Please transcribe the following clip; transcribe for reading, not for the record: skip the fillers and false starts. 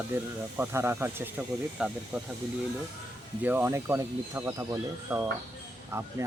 তাদের কথা রাখার চেষ্টা করি। তাদের কথাগুলি এলো যে অনেক অনেক মিথ্যা কথা বলে। তো আপনি।